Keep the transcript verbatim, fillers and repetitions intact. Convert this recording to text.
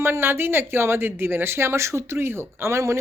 না দিই না, কেউ আমাদের দিবে না, সে আমার শত্রুই হোক। আমার মনে।